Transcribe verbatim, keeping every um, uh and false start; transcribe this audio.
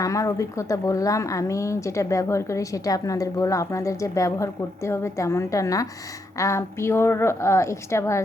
আমার অভিজ্ঞতা বললাম, আমি যেটা ব্যবহার করি সেটা আপনাদের বললাম। আপনাদের যে ব্যবহার করতে হবে তেমনটা না। Pure extra.